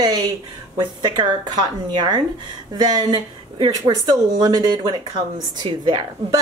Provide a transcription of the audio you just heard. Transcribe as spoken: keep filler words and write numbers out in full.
With thicker cotton yarn, then we're, we're still limited when it comes to there. But